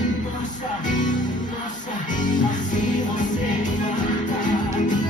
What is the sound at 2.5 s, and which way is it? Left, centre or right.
Music, left.